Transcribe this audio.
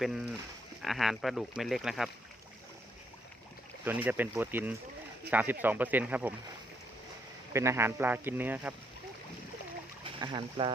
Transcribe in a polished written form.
เป็นอาหารปลาดุกเม็ดเล็กนะครับ ตัวนี้จะเป็นโปรตีน 32%ครับผม เป็นอาหารปลากินเนื้อครับ อาหารปลา